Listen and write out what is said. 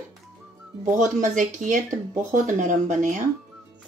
بہت مزے کی ہے تے بہت نرم بنے آ۔